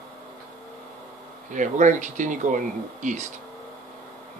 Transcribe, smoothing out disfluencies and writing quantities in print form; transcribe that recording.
Yeah, we're going to continue going east.